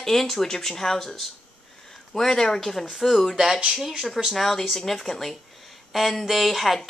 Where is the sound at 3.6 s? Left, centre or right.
Centre.